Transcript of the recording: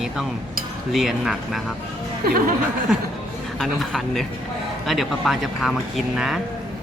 นี้ต้องเรียนหนักนะครับ อยู่ อนุบาล1แล้วเดี๋ยวป้าปาจะพามากินนะ